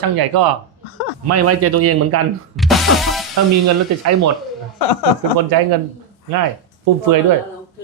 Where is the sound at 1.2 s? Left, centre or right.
Right.